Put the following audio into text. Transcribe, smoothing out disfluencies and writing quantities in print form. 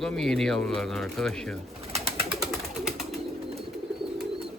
Bu da mı yeni yavrulardan arkadaş ya?